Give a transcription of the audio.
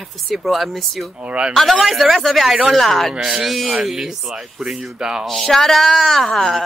Have to say, bro, I miss you. Alright, man. Otherwise, the rest of it, I don't lah. Too, man. Jeez. I miss like putting you down. Shut up.